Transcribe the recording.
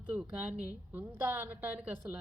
కానీ ఉందా అనటానికి అసలు.